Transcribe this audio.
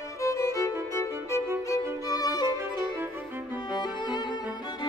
(no speech)